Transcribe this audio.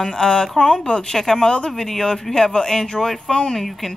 Chromebook. Check out my other video if you have an Android phone and you can.